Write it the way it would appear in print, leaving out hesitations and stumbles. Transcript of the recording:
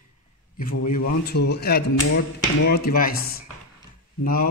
If we want to add more device, now.